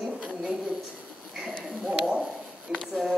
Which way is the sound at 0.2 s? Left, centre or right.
Centre.